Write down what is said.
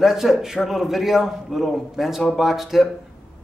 That's it. Short little video, little bandsaw box tip.